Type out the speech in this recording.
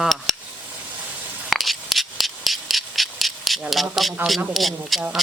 เดี๋ยวเราต้องเอาน้ำอุ่น นะเจ้า เอา